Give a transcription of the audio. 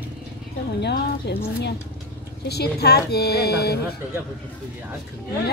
Cho một nhỏ phải mua nha. Chứ ship tha thì.